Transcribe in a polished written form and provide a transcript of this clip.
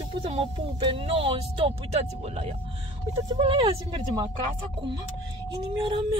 Început să mă pupe non-stop, uitați-vă la ea. Uitați-vă la ea și mergem acasă acum. Inimioara mea.